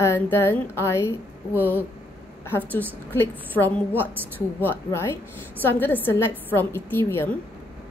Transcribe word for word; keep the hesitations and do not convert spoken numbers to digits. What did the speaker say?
And then I will have to click from what to what, right? So I'm gonna select from Ethereum.